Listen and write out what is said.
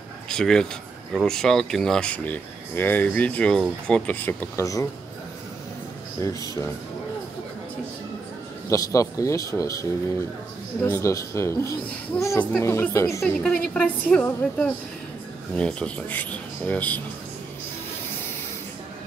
Цвет русалки нашли. Я и видео, фото все покажу. И все. Доставка есть у вас или не доставите? Ну, у нас такого просто никто никогда не просил об этом. Нету, значит. Ясно.